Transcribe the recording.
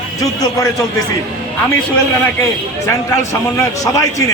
যুদ্ধ করে চলতেছি। আমি সোহেল রানাকে সেন্ট্রাল সমন্বয়ক সবাই চিনে।